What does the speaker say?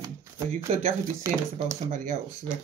Because you could definitely be saying this about somebody else.